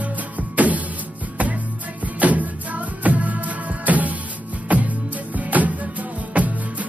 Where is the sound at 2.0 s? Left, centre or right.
Right.